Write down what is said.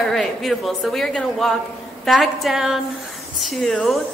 All right, beautiful. So we are gonna walk back down to